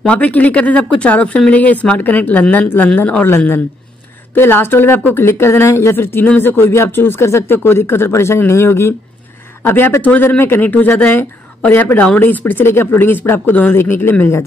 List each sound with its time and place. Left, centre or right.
0.0 s speech: centre
3.3 s speech: left